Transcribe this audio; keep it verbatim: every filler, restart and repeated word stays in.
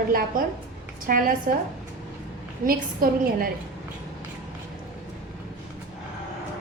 आपण छान असं मिक्स करून घेणार आहे.